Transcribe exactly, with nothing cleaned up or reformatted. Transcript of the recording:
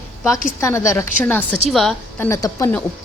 ಪಾಕಿಸ್ತಾನದ ರಕ್ಷಣಾ ಸಚಿವ ತನ್ನ ತಪ್ಪನ್ನು.